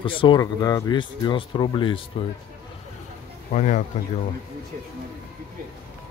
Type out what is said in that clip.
40, да, 290 рублей стоит. Понятное дело.